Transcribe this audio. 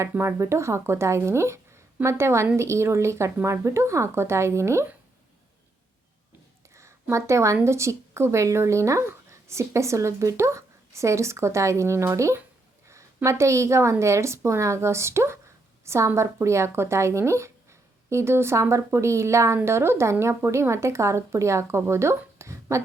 Cut ಮಾಡಿಬಿಟ್ಟು ಹಾಕೋತಾ ಇದ್ದೀನಿ. ಮತ್ತು ಒಂದು ಈರುಳ್ಳಿ ಕಟ್ ಮಾಡಿಬಿಟ್ಟು ಹಾಕೋತಾ ಇದ್ದೀನಿ. ಮತ್ತು ಒಂದು ಚಿಕ್ಕ ಬೆಳ್ಳುಳ್ಳಿನ ಸಿಪ್ಪೆ ಸುಲಿದ್ಬಿಟ್ಟು ಸೇರಿಸ್ಕೋತಾ ಇದ್ದೀನಿ ನೋಡಿ. ಮತ್ತು ಈಗ 1-2 ಸ್ಪೂನ್ ಆಗೋಷ್ಟು ಸಾಂಬಾರು ಪುಡಿ ಹಾಕೋತಾ ಇದ್ದೀನಿ. ಇದು ಸಾಂಬಾರು ಪುಡಿ ಇಲ್ಲ ಅಂದವರು ಧನಿಯಾ ಪುಡಿ ಮತ್ತು ಖಾರದ ಪುಡಿ ಹಾಕ್ಕೋಬೋದು. ಮತ್ತು.